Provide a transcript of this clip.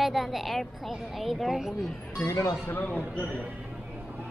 Ride on the airplane later. Tingnan na sila.